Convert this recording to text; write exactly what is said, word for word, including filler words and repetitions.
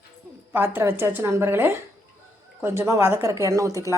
பாத்திரம் வச்சாச்சு நண்பர்களே. கொஞ்சமாக வதக்கிறதுக்கு எண்ணெய் ஊற்றிக்கலாம்.